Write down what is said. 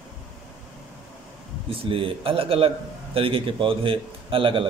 इसलिए अलग अलग तरीके के पौधे अलग अलग।